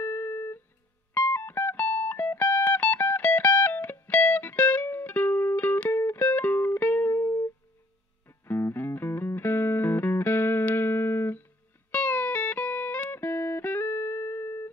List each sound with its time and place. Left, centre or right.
0.0 s music: left